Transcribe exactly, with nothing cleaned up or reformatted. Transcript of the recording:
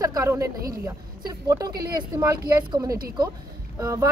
सरकारों ने नहीं लिया, सिर्फ वोटों के लिए इस्तेमाल किया इस कम्युनिटी को।